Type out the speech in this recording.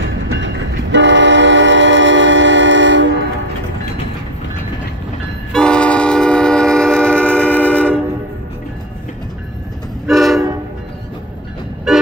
(no speech)